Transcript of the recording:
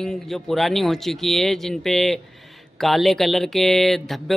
जो पुरानी हो चुकी है, जिन पे काले कलर के धब्बे।